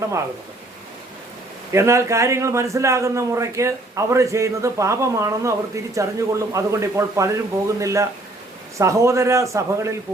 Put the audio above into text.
കാരണമാകുന്നത്. എന്നാൽ കാര്യങ്ങൾ മനസ്സിലാകുന്ന മുറയ്ക്ക് അവർ ചെയ്യുന്നത് പാപമാണെന്ന് അവർ തിരിച്ചറിഞ്ഞുകൊള്ളും. അതുകൊണ്ട് ഇപ്പോൾ പലരും പോകുന്നില്ല. സഹോദര സഭകളിൽ.